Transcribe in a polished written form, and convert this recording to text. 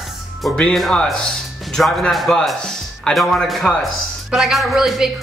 We're being us, driving that bus. I don't want to cuss. But I got a really big